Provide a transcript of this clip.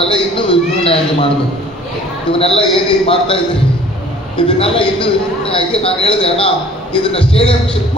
ಇನ್ನೂ ವಿಜೃಂಭಣೆಯಾಗಿ ಮಾಡಬೇಕು. ಇವನ್ನೆಲ್ಲ ಏನೇ ಮಾಡ್ತಾ ಇದ್ದೀರಿ, ಇದನ್ನೆಲ್ಲ ಇನ್ನೂ ವಿಜೃಂಭಣೆಯಾಗಿ ನಾನು ಹೇಳಿದೆ ಅಣ್ಣ, ಇದನ್ನ ಸ್ಟೇಡಿಯಂ ಶಿಫ್ಟ್.